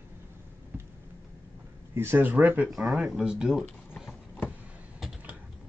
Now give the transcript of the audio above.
He says rip it. All right, let's do it.